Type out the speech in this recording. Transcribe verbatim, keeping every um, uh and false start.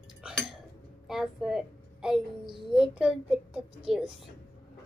Now for a little bit of juice.